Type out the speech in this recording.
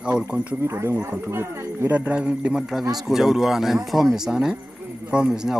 I will contribute or they will contribute. With a driving, dima driving school. Jawdu wana. And promise, ane? Promise ne.